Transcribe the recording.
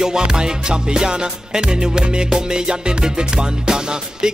You are my champion, and anyway me go me and the lyrics bandana. The